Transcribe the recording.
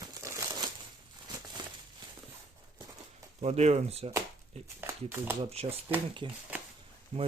Подивимося, які тут запчастинки. Ми